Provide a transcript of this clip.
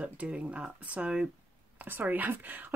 Up doing that. So sorry, I've